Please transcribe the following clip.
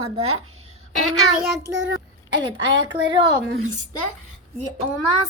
Ayakları. Evet, ayakları olmamıştı. Ondan